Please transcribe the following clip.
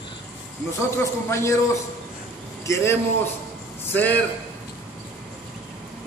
Nosotros, compañeros, queremos ser.